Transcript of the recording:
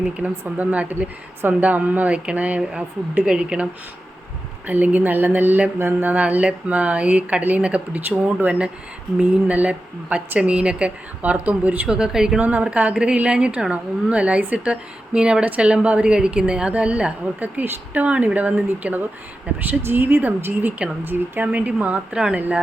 നിൽക്കണം, സ്വന്തം നാട്ടിൽ സ്വന്തം അമ്മ വയ്ക്കണ ഫുഡ് കഴിക്കണം, അല്ലെങ്കിൽ നല്ല നല്ല നല്ല ഈ കടലിൽ നിന്നൊക്കെ പിടിച്ചുകൊണ്ട് വന്ന മീൻ, നല്ല പച്ച മീനൊക്കെ വറുത്തും പൊരിച്ചുമൊക്കെ കഴിക്കണമെന്ന് അവർക്ക് ആഗ്രഹമില്ലാഞ്ഞിട്ടാണോ? ഒന്നുമല്ല. ഐസിട്ട മീൻ അവിടെ ചെല്ലുമ്പോൾ അവർ കഴിക്കുന്നത് അതല്ല, അവർക്കൊക്കെ ഇഷ്ടമാണ് ഇവിടെ വന്ന് നിൽക്കണത്. പക്ഷെ ജീവിതം ജീവിക്കണം, ജീവിക്കാൻ വേണ്ടി മാത്രമാണ്.